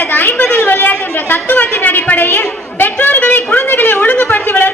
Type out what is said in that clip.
50 விளையாட்டு என்ற தத்துவத்தின் அடிப்படையில் பெற்றோர்களை குழந்தைகளை ஒழுங்குபடுத்தி வளர்க்க.